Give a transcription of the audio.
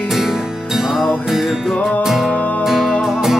Ao redor.